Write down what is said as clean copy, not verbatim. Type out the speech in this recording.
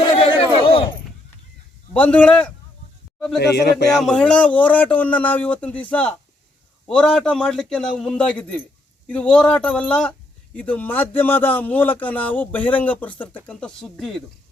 ಬಂಧುಗಳೇ, ರಿಪಬ್ಲಿಕನ್ ಸಂಘಟನೆಯ ಮಹಿಳಾ ಹೋರಾಟವನ್ನು ನಾವು ಇವತ್ತಿನ ದಿವಸ ಹೋರಾಟ ಮಾಡಲಿಕ್ಕೆ ನಾವು ಮುಂದಾಗಿದ್ದೀವಿ. ಇದು ಹೋರಾಟವಲ್ಲ, ಇದು ಮಾಧ್ಯಮದ ಮೂಲಕ ನಾವು ಬಹಿರಂಗಪಡಿಸ್ತಿರ್ತಕ್ಕಂಥ ಸುದ್ದಿ ಇದು.